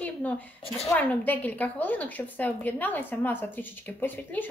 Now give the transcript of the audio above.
Потрібно буквально декілька хвилинок, щоб все об'єдналося, маса трішечки посвітліша.